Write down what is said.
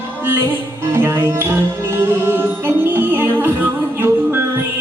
เล็กใหญ่เกิดมี เป็นหนี้ ยังพร้อมอยู่ไหม